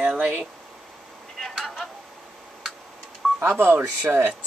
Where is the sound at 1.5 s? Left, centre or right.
Centre.